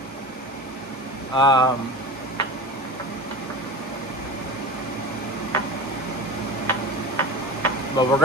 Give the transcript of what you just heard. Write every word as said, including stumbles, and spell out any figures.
Um, but we're